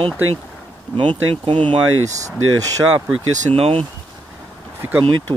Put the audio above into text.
Não tem como mais deixar, porque senão fica muito